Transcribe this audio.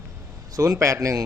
081